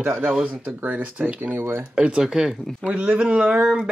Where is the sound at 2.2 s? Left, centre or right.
Centre.